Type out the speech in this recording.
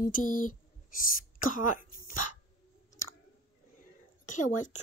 Scarf. Okay, what?